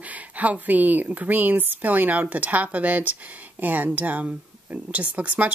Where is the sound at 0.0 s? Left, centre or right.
Right.